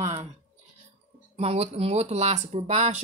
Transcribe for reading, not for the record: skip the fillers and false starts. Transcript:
Um outro laço por baixo.